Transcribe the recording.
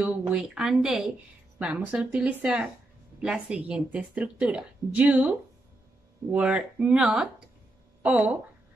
We and they, vamos a utilizar la siguiente estructura. You were not o.